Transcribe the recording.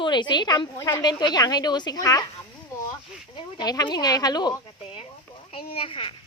หน่อยสิทำเป็นตัวอย่างให้ดูสิคะ ไหนทำยังไงคะลูก ให้นี่นะคะ